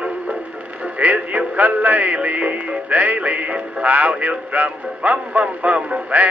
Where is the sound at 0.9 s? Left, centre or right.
Right.